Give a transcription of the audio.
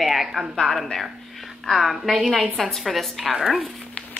Bag on the bottom there. 99 cents for this pattern.